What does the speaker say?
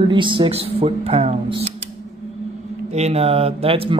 36 foot-pounds. And that's